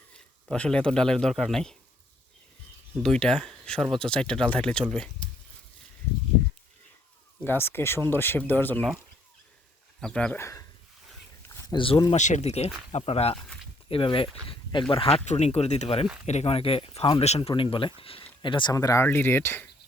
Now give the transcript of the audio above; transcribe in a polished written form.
তো আসলে এত ডালের দরকার নাই, দুইটা সর্বোচ্চ চারটা ডাল থাকলে চলবে। গাছকে সুন্দর শেপ দেওয়ার জন্য আপনার জুন মাসের দিকে আপনারা এভাবে একবার হার্ড প্রুনিং করে দিতে পারেন। এটাকে অনেকে ফাউন্ডেশন প্রুনিং বলে। এটা হচ্ছে আমাদের আর্লি রেড।